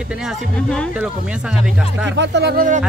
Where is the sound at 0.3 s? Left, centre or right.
Centre.